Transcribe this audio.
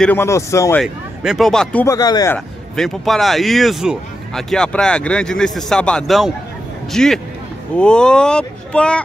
Terem uma noção aí. Vem pra Ubatuba, galera. Vem pro Paraíso. Aqui é a Praia Grande nesse sabadão de... Opa!